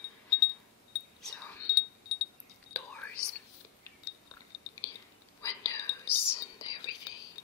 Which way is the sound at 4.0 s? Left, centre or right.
Left.